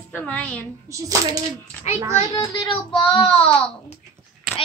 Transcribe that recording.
The lion. It's just a regular I got a little ball.